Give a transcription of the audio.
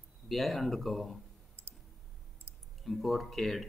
بیا یې undo کوم، import CAD.